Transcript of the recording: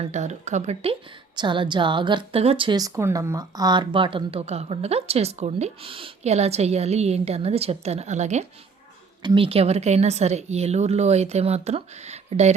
అంటారు. కాబట్టి చాలా జాగ్రత్తగా చేసుకోండి అమ్మ, ఆర్భాటంతో కాకుండా చేసుకోండి. ఎలా చేయాలి ఏంటి అన్నది చెప్తాను. అలాగే మీకు ఎవరికైనా సరే ఏలూరులో అయితే మాత్రం డైరెక్ట్.